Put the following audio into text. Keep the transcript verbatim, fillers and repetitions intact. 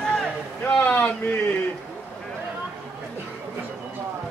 Calmi!